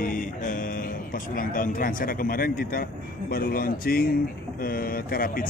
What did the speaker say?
Pas ulang tahun Transera kemarin kita baru launching terapi.